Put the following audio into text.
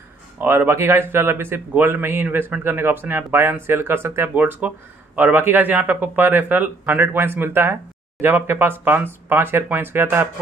और बाकी गाइस फिलहाल अभी सिर्फ गोल्ड में ही इन्वेस्टमेंट करने का ऑप्शन है, यहाँ पे bye and cell कर सकते हैं आप गोल्ड्स को। और बाकी गाइस यहाँ पे आपको पर रेफरल 100 कॉइन्स मिलता है। जब आपके पास 5000 कॉइन्स हो जाता है आपको।